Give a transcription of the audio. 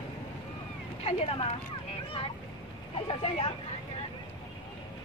看见了吗？看小山羊。